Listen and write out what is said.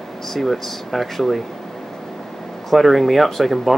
See what's actually cluttering me up so I can bump.